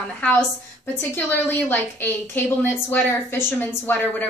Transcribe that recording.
The house, particularly like a cable knit sweater, fisherman sweater, whatever.